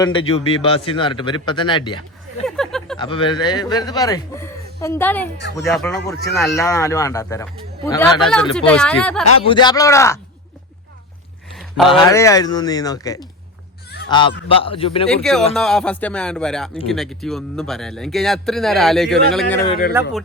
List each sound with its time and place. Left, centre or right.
0.0 s speech: centre
2.6 s speech: centre
3.0 s a man's voice: centre
9.4 s speech: centre
11.9 s speech: centre
15.1 s a man's voice: centre